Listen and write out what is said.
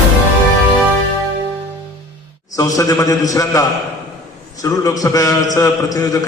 संसदेमध्ये दुसऱ्यांदा शिरूर लोकसभेचं प्रतिनिधित्व.